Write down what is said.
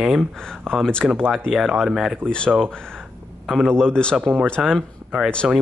Game, it's going to block the ad automatically. So I'm going to load this up one more time. All right, so